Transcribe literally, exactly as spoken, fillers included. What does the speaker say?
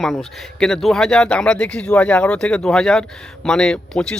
মানুষ। কিন্তু দু হাজার আমরা দেখছি দু হাজার এগারো থেকে দু হাজার মানে পঁচিশ।